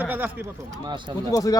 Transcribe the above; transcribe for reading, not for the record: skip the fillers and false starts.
আজকে প্রথম। প্রতি বছর।